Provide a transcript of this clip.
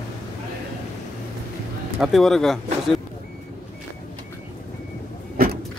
Ate waraga. Kasi.